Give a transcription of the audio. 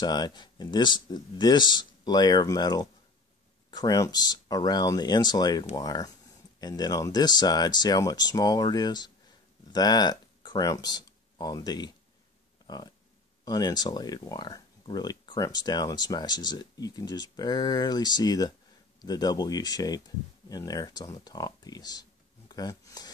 Side, and this layer of metal crimps around the insulated wire, and then on this side, see how much smaller it is? That crimps on the uninsulated wire. It really crimps down and smashes it. You can just barely see the W shape in there. It's on the top piece. Okay.